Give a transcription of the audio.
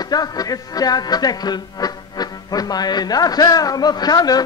Das ist der Deckel von meiner Thermoskanne.